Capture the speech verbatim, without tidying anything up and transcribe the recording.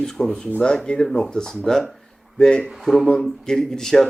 Konusunda, gelir noktasında ve kurumun gidişatı.